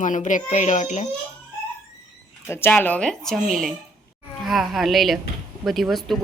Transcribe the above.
Break પડ્યો એટલે. તો ચાલો હવે જમી લઈ. હા, લઈ લે બધી વસ્તુ.